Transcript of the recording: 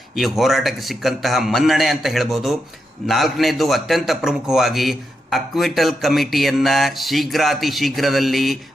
ಈ ಹೋರಾಟಕ್ಕೆ ಸಿಕ್ಕಂತಹ ಮನ್ನಣೆ ಅಂತ ಹೇಳ್ಬೋದು. ನಾಲ್ಕನೇದು, ಅತ್ಯಂತ ಪ್ರಮುಖವಾಗಿ ಅಕ್ವಿಟಲ್ ಕಮಿಟಿಯನ್ನು ಶೀಘ್ರಾತಿ ಶೀಘ್ರದಲ್ಲಿ.